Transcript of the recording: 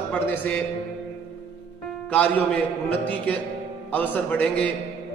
पड़ने से कार्यों में उन्नति के अवसर बढ़ेंगे।